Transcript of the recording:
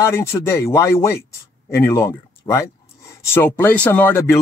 Starting today, why wait any longer, right? So place an order below.